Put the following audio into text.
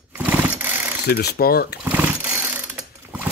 See the spark?